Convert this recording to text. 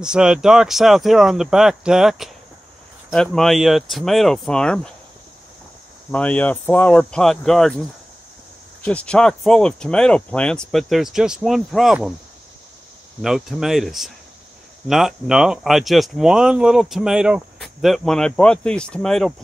It's Doc's out here on the back deck at my tomato farm, my flower pot garden, just chock full of tomato plants, but there's just one problem. No tomatoes. I just one little tomato that when I bought these tomato